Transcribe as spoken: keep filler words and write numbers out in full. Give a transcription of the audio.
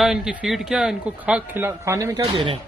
इनकी फीड क्या, इनको खा खिला खाने में क्या दे रहे हैं?